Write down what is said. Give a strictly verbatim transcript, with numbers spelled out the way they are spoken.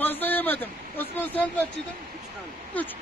Fazla yemedim. Osman sen kaç yedin? Üç tane. Üç.